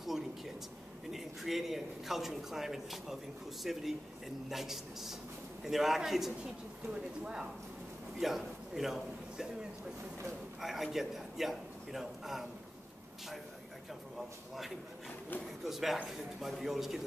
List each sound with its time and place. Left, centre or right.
1.1 s speech: centre
8.2 s a man's voice: centre
15.6 s speech: centre